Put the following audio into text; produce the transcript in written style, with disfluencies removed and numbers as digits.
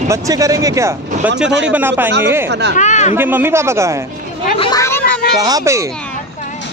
बच्चे करेंगे क्या? बच्चे थोड़ी बना पाएंगे ये। इनके मम्मी पापा कहाँ हैं? कहाँ पे?